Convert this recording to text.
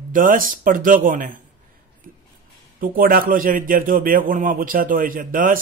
10 સ્પર્ધકોને, ટૂંકો દાખલો છે વિદ્યાર્થીઓ, 2 ગુણમાં પૂછાતો હોય છે. 10.